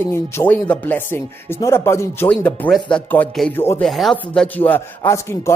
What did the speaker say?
Enjoying the blessing. It's not about enjoying the breath that God gave you or the health that you are asking God.